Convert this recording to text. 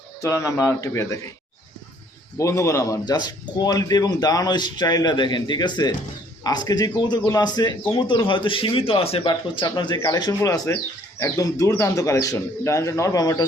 চলেন আমরা আরেকটা পেয়ার দেখাই। বন্ধুগণ আমার, জাস্ট কোয়ালিটি এবং দাঁড়ানো স্টাইলটা দেখেন, ঠিক আছে? আজকে যে কবুতরগুলো আছে, কবুতর হয়তো সীমিত আছে, বাট হচ্ছে আপনার যে কালেকশনগুলো আছে একদম দুর্দান্ত কালেকশন। ডানটা নর, বামাটা।